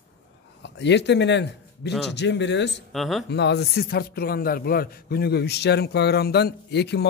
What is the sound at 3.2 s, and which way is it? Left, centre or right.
A man's voice, left.